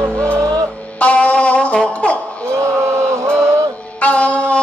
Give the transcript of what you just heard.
Oh, come on.